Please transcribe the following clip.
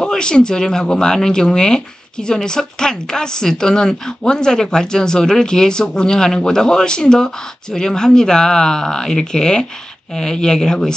훨씬 저렴하고 많은 경우에 기존의 석탄, 가스 또는 원자력 발전소를 계속 운영하는 것보다 훨씬 더 저렴합니다. 이렇게 이야기를 하고 있습니다.